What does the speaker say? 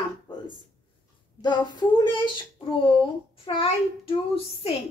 Examples. The foolish crow tried to sing.